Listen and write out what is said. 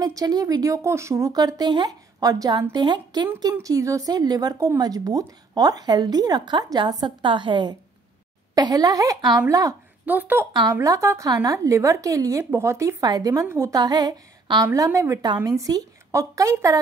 चलिए वीडियो को शुरू करते हैं और जानते हैं किन किन चीज़ों से लिवर को मजबूत और हेल्दी रखा जा सकता है। पहला है आंवला। दोस्तों, आंवला का खाना लिवर के लिए बहुत ही फायदेमंद होता है। आंवला में विटामिन सी और कई तरह